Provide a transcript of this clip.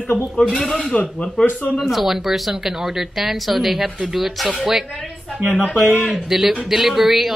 Kabuok orderon gud. One person na na. So one person can order 10, so they have to do it so quick. Nga napay Delivery.